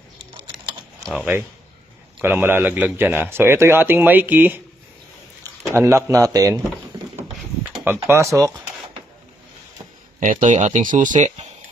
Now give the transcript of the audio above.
Okay. Huwag ka lang malalaglag dyan ha. So ito yung ating Mikey. Unlock natin. Pagpasok, ito yung ating susi.